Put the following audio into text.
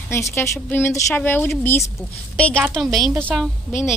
Esse aqui é a pimenta chapéu de bispo. Pegar também, pessoal. Bem legal.